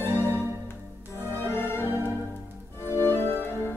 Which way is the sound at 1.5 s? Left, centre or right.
Left.